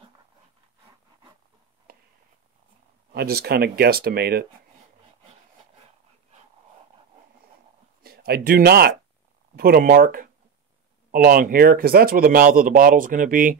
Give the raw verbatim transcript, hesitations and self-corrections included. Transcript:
I just kind of guesstimate it. I do not put a mark along here because that's where the mouth of the bottle is gonna be.